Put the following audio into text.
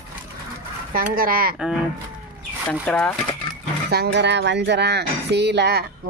சங்கரா. சங்கரா. சங்கரா, வஞ்சரம், சீலா.